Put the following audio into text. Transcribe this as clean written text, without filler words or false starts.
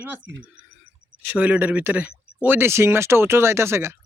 শৈলটার ভিতরে ওই যে শিং মাছটা উঁচু যাইতাছে গা।